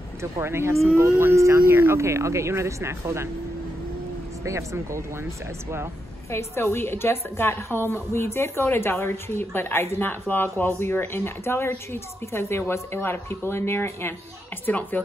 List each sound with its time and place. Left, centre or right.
0.2 s speech: right
1.7 s speech: right
4.5 s speech: right
6.3 s speech: left
14.7 s speech: left